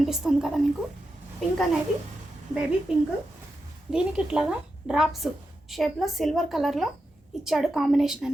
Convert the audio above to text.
కనిపిస్తుంది కదా మీకు. పింక్ అనేది బేబీ పింక్. దీనికి ఇట్లాగా డ్రాప్స్ షేప్లో సిల్వర్ కలర్లో ఇచ్చాడు కాంబినేషన్.